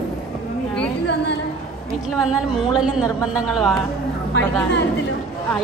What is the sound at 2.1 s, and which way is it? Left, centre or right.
A woman's voice, centre.